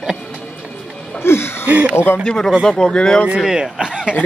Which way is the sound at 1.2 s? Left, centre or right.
Left.